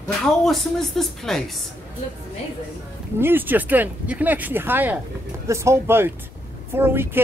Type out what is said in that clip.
But how awesome is this place? It looks amazing. News just in, you can actually hire this whole boat for a weekend.